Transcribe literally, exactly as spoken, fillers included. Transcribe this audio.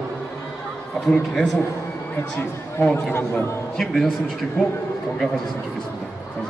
앞으로 계속 같이 파워 들으면서 힘내셨으면 좋겠고 건강하셨으면 좋겠습니다. 감사합니다.